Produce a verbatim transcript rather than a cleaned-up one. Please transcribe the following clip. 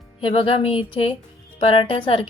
हे बघा, मी इथे पराठ्यासारखे.